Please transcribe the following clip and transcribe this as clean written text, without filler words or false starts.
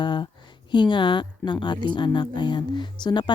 paghinga ng ating anak. Ayan. So,